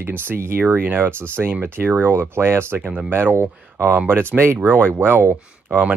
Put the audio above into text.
You can see here, you know, it's the same material, the plastic and the metal, but it's made really well. And